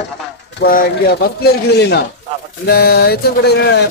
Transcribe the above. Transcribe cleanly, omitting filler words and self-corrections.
இப்போ இங்கே ஃபர்ஸ்ட்ல இருக்குது இல்லைண்ணா, இந்த ஹெச்எஃப் கடை.